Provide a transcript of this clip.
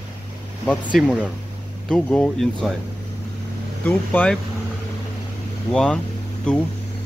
But similar, two go inside. Two pipe, 1, 2.